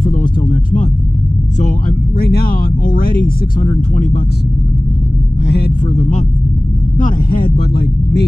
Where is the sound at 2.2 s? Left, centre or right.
Left.